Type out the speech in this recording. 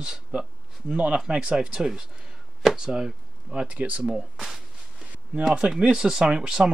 but not enough MagSafe 2s, so I had to get some more. Now I think this is something which someone